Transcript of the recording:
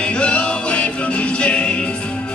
Away from these chains.